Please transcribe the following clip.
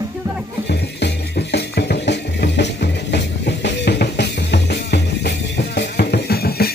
(no speech)